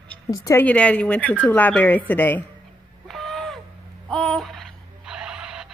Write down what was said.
Just tell your daddy you went to two libraries today.